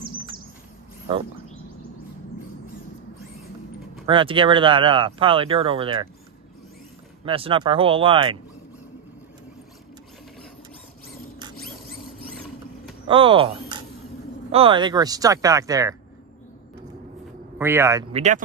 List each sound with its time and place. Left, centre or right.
4.0 s speech: centre
7.2 s speech: centre
13.0 s speech: centre
17.6 s speech: centre
18.1 s speech: right